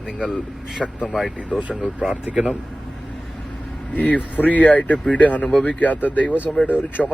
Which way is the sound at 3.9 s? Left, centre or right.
Left.